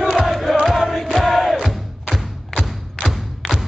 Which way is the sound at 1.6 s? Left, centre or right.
Centre.